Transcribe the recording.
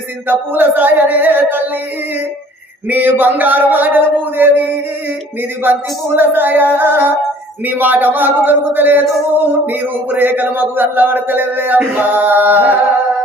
సింత పూల సాయనే తల్లి, నీ బంగారు మాటలు భూదేవి, నీది బంతి పూల సాయ, నీ మాట మాకు దొరుకుతలేదు, నీ రూపురేఖలు మాకు కళ్ళబడతలేవే అమ్మా.